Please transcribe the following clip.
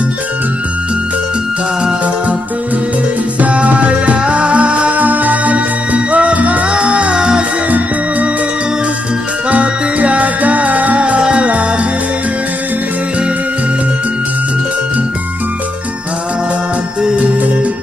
Tapi sayang, oh kasihku, kau tiada lagi. Hati.